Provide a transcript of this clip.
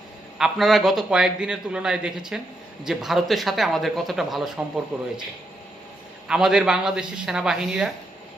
আপনারা গত কয়েকদিনের তুলনায় দেখেছেন যে ভারতের সাথে আমাদের কতটা ভালো সম্পর্ক রয়েছে। আমাদের বাংলাদেশের সেনাবাহিনীরা।